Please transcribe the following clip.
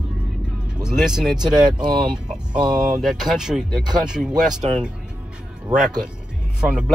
Was listening to that country western record from the